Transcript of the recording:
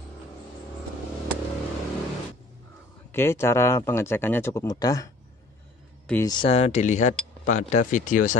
Oke, cara pengecekannya cukup mudah. Bisa dilihat pada video saya.